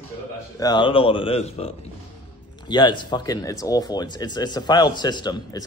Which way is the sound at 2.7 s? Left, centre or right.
Left.